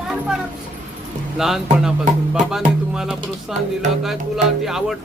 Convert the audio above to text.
लहानपणापासून. बाबांनी तुम्हाला प्रोत्साहन दिलं काय, तुला ती आवड?